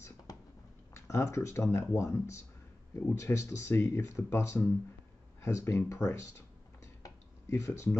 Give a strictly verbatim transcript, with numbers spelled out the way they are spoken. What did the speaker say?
After it's done that once, it will test to see if the button has been pressed. If it's not